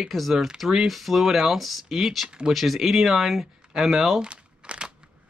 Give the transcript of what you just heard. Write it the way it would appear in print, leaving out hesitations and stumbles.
Because they're 3 fluid ounce each, which is 89 ml.